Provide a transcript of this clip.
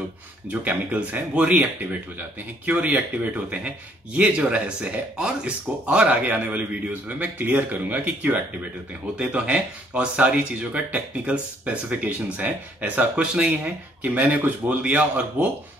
जो केमिकल्स हैं वो रीएक्टिवेट हो जाते हैं। क्यों रीएक्टिवेट होते हैं, ये जो रहस्य है, और इसको और आगे आने वाली वीडियोस में मैं क्लियर करूंगा कि क्यों एक्टिवेट होते हैं। होते तो हैं और सारी चीजों का टेक्निकल स्पेसिफिकेशंस हैं, ऐसा कुछ नहीं है कि मैंने कुछ बोल दिया और वो